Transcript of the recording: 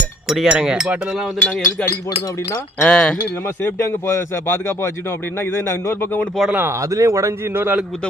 குடிக்காரங்க. பாட்டிலெல்லாம் வந்து நாங்க எதுக்கு அடிக்க போடுறோம் அப்படின்னா, இது நம்ம சேஃப்டி அங்க பாதுகாப்பா வச்சுட்டோம் அப்படின்னா, இதை நான் இன்னொரு பக்கம் கொண்டு போடலாம், அதுலயும் உடஞ்சி இன்னொரு ஆளுக்கு குத்த.